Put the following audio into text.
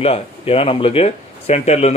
ஏன்னா நம்மளுக்கு சென்டர்லேருந்து.